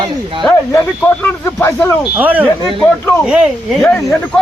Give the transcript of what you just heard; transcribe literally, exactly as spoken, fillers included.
ఏ, ఎన్ని కోట్లు నుంచి పైసలు? ఎన్ని కోట్లు? ఏ, ఎన్ని కోట్లు?